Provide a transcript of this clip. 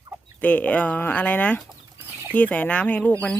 เตะอะไรนะ ที่ใส่น้ำให้ลูกมัน